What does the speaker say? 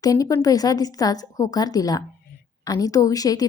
त्यांनी पण पैसा दिसताच होकार दिला आणि तो विषय.